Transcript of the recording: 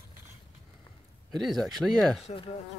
It is actually, yeah.